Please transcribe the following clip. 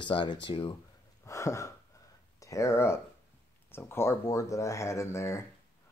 Decided to tear up some cardboard that I had in there.